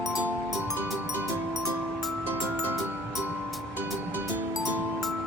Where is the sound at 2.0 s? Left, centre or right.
Centre.